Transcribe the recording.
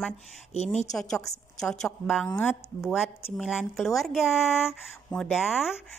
Ini cocok banget buat cemilan keluarga. Mudah.